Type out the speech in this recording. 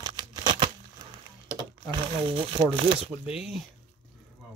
I don't know what part of this would be.